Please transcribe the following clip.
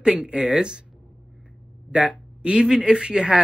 Thing is that even if you have